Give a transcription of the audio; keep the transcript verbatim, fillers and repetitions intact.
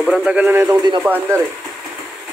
Sobrang tagal na na itong di napaandar eh.